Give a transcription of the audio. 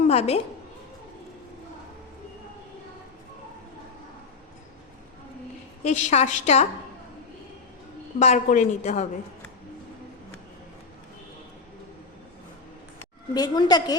ভাবে এই শাঁসটা বার করে নিতে হবে। বেগুনটাকে।